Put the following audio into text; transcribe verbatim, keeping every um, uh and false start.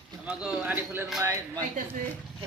আমাকে আরিফুলের মায়। খাইতেছে।